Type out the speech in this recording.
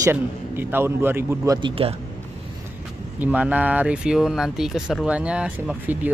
Di tahun 2023. Gimana review nanti keseruannya, simak video.